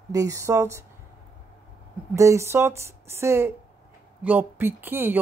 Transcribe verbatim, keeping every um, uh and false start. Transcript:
Dey insult dey insult say your pikin.